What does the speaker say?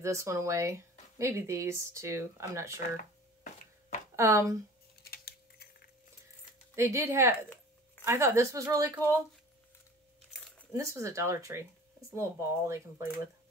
This one away. Maybe these two. I'm not sure. They did have, I thought this was really cool. And this was at Dollar Tree. This little ball they can play with.